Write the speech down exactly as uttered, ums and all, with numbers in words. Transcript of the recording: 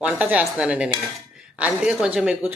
వంట చేస్తున్నానండి నేను. అందుకే కొంచెం మీకు.